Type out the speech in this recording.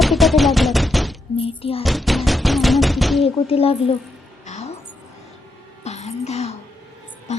পেটাতে লাগলাম। মেয়েটি আস্তে আস্তে আমার দিকে এগোতে লাগলো। দাও, পান দাও।